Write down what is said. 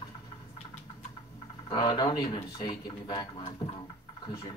Bro, don't even say give me back my pump, cause you're